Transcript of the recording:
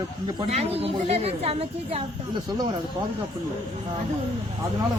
இங்க படுத்துட்டு இருக்கும்போது சமைச்சு சாப்பிட்டோம். இல்ல, சொல்ல வரேன், அது பாதுகாப்பு இல்லை. அதனால.